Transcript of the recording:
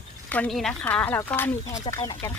วันนี้นะคะเราก็มีแผนจะไปไหนกัน